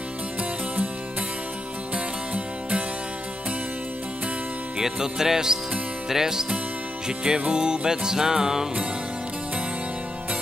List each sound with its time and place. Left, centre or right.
4.7 s music: centre